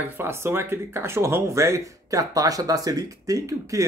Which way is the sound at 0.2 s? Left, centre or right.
Right.